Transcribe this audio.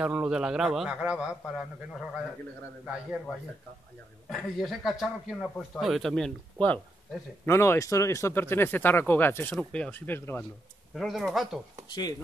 Lo de la grava. La grava para que no salga la hierba allí. ¿Y ese cacharro quién lo ha puesto ahí? No, yo también. ¿Cuál? Ese. No, no, esto pertenece a Tarraco Gats, eso no, cuidado, si ves grabando. ¿Eso es de los gatos? Sí.